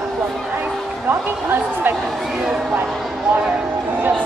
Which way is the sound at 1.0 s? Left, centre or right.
Right.